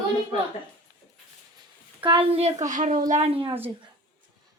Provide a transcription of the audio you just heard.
काल एक हरवला आणि आज एक.